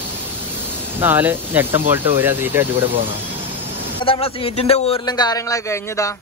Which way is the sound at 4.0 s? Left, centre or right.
Left.